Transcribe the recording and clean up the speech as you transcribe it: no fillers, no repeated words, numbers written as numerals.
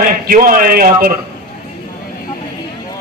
हैं, क्यों आए हैं यहाँ पर?